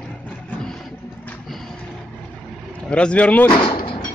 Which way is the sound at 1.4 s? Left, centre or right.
Centre.